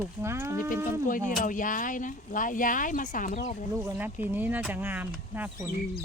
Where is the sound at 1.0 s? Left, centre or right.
Left.